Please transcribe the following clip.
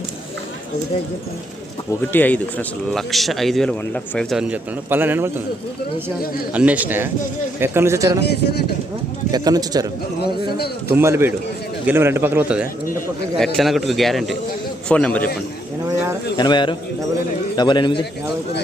1.5 friends, 1,05,000, 1,05,000 చెప్తున్నాడు. పళ్ళ నేను పడుతుంది? అన్నీ వేసినాయా? ఎక్కడి నుంచి వచ్చారన్నా? ఎక్కడి నుంచి వచ్చారు? తుమ్మలబీడు. గెలిమి రెండు పక్కల పోతుంది, ఎట్లైనా కట్టుకు guarantee. Phone number చెప్పండి. 86 86 88.